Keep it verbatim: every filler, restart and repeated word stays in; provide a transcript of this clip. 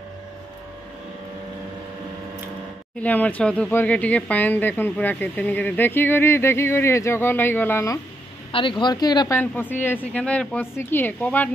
ଆମର ଛତ ଉପରକେ ଟିକେ ପାଏନ୍ ଦେଖୁନ୍, ପୁରା କେତେ ନି କେତେ ଦେଖିକରି ଦେଖିକରି ଜଗଲ ହେଇଗଲାନ। ଆରେ ଘରକେ ଏଇଟା ପାଏନ୍ ପଶି ଯାଇସି, କେନ୍ତା ପଶି କି କବାଟ।